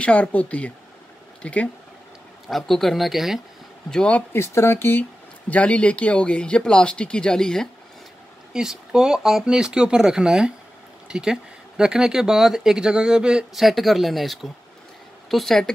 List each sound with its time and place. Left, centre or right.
0.0 s speech: centre
2.4 s speech: centre
3.9 s speech: centre
4.3 s speech: left
5.5 s speech: centre
8.5 s speech: centre